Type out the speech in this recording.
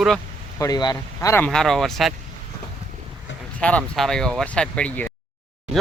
પૂરો. થોડી વાર સારામાં સારો વરસાદ, સારામાં સારો એવો વરસાદ પડી ગયો.